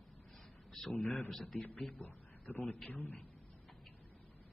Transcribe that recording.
So nervous that these people, they're going to kill me.